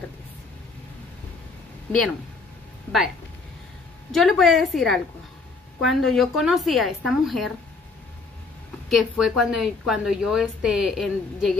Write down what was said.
¿Vieron? Vaya. Yo les voy a decir algo. Cuando yo conocí a esta mujer, que fue cuando yo llegué.